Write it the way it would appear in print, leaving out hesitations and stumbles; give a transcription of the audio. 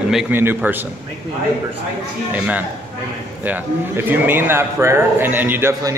And make me a new person. Make me a new person. Amen. Amen. Yeah. If you mean that prayer, and you definitely